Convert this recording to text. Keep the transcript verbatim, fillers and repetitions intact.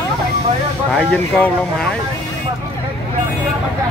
Tại Dinh Cô Long Hải.